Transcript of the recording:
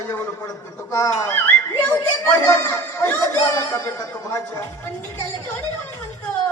येऊन पडत तो का? येऊ दे ना. पैसा पैसा झाला का बेटा तो भाज्या? पण मी त्याला थोडी हो म्हणतो.